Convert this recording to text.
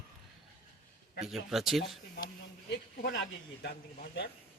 এই যে প্রাচীর। একটুখানি আগে গিয়ে ডান দিকে বাজার।